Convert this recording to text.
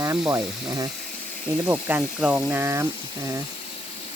น้ำบ่อยนะคะ มีระบบการกรองน้ำนะคะ